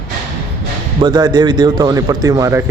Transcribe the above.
બધા દેવી દેવતાઓની પ્રતિમા રાખી.